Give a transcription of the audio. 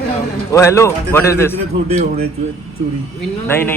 Oh hello, what is this? تہاڈے ہونے چوری۔ نہیں۔